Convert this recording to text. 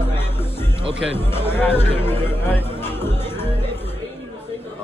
Okay.